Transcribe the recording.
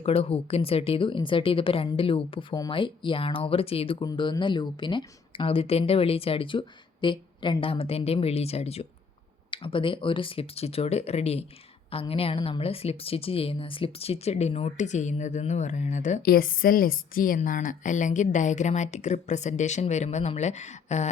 കൂടെ hook insert ചെയ്തു. Insert ചെയ്തപ്പോൾ രണ്ട് ലൂപ്പ് ഫോമായി. യാൺ ഓവർ ചെയ്ത് കൊണ്ടുവന്ന ലൂപ്പിനെ ആദ്യത്തേന്റെ വെളിയിൽ ചാടിച്ചു, ദേ രണ്ടാമത്തേന്റെയും വെളിയിൽ ചാടിച്ചു. അപ്പോൾ ദേ ഒരു സ്ലിപ്പ് സ്റ്റിച്ചോട് റെഡിയായി. അങ്ങനെയാണ് നമ്മൾ സ്ലിപ്പ് സ്റ്റിച്ച് ചെയ്യുന്നത്. Slip stitch denote ചെയ്യുന്നതെന്ന് പറയുന്നത് SLST എന്നാണ്. അല്ലെങ്കിൽ ഡയഗ്രമാറ്റിക് റിപ്രസെൻറ്റേഷൻ വരുമ്പോൾ നമ്മൾ